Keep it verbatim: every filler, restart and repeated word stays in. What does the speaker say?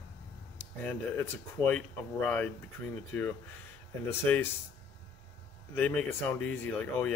And it's a quite a ride between the two. And to say, they make it sound easy, like, oh yeah.